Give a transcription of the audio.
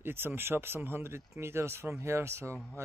It's some shop some 100 meters from here, so I